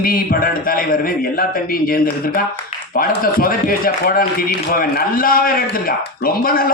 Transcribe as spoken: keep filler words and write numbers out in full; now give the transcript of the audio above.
படம் எடுத்தாலே வருவேன். எல்லா தம்பியும் சேர்ந்து எடுத்திருக்கான். படத்தை சொதப்பி வச்சா போடான்னு திட்டிட்டு போவேன். நல்லாவே எடுத்திருக்கான், ரொம்ப நல்லா.